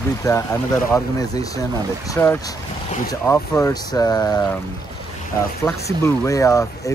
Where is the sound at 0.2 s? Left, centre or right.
Centre.